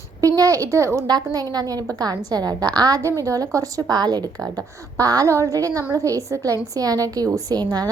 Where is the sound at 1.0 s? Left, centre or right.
Right.